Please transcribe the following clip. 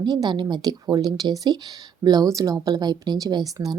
దాన్ని మధ్యకి ఫోల్డింగ్ చేసి బ్లౌజ్ లోపల వైపు నుంచి వేస్తున్నాను.